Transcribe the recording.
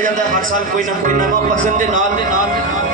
جاندا ہے ہر سال کوئی نہ کوئی نواں بھجن دے نال۔